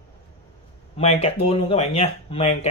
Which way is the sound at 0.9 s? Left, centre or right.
Left.